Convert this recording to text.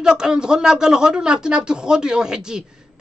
ደቆም እዮም ዝኸዱ፣ ናብ ገለ ኸዱ፣ ናብቲ ናብቲ ክኸዱ እዮም። ሕጂ።